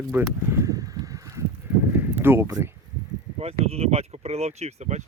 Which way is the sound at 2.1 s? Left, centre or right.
Right.